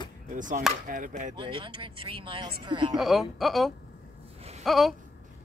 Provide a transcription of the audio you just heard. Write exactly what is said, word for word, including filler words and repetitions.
The song is Had a Bad Day. one hundred three miles per hour. Uh-oh, uh-oh, uh-oh.